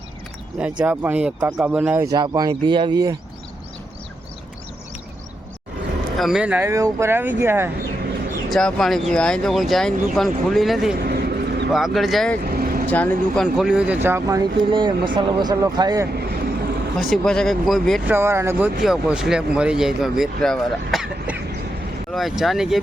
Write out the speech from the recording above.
ત્યાં ચા પાણી એક કાકા બનાવે, ચા પાણી પી આવીએ. મેન હાઈવે ઉપર આવી ગયા હે ચા પાણી પીવા. અહીં તો કોઈ ચાની દુકાન ખુલી નથી, તો આગળ જાય, ચાની દુકાન ખોલી હોય તો ચા પાણી પી લઈએ, મસાલો બસાલો ખાઈએ. પછી પાછા કંઈક કોઈ બેટરાવાળાને ગોતી આવો, કોઈ સ્લેબ મરી જાય તો બેટરાવાળા. ચાલો, અહીં ચાની કે.